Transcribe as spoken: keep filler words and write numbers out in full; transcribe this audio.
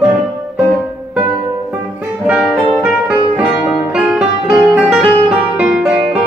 (no speech)